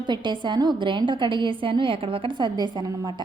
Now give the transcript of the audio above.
పెట్టేశాను, గ్రైండర్ కడిగేసాను, ఎక్కడొక్కడ సర్దేశాను అనమాట.